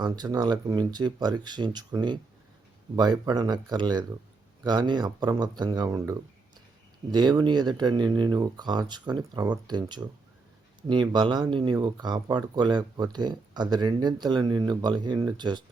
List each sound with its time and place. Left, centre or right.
0.0 s speech: centre